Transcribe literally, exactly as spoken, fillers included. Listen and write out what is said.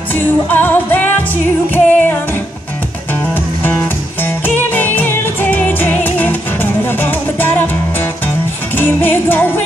Do all that you can. Keep me in a daydream. Ba-da-da-bum-ba-da-da. Keep me going.